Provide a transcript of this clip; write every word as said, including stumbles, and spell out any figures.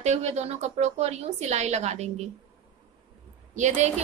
हुए दोनों कपड़ों को और यूं सिलाई लगा देंगे। ये देखिए।